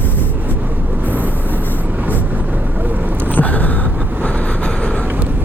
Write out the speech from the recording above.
(no speech)